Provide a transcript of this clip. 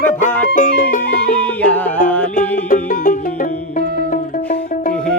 ভাটিয়ালি।